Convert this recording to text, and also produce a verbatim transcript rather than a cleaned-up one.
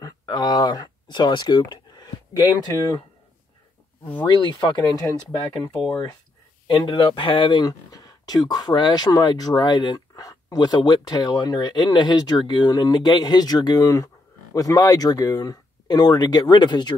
Uh, so I scooped. Game two, really fucking intense back and forth. Ended up having to crash my Drident with a Whiptail under it into his Dragoon and negate his Dragoon with my Dragoon in order to get rid of his Dragoon.